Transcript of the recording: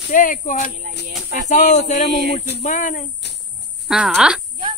Secos. El sábado seremos musulmanes. Ah.